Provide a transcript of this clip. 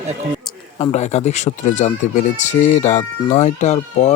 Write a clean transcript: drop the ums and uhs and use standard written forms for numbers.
এখন আমরা একাধিক সূত্রে জানতে পেরেছি রাত ৯টার পর।